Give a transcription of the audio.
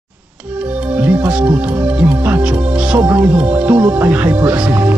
Lipas gutom, impacho, sobrang inom, dulot ay hyperacidity.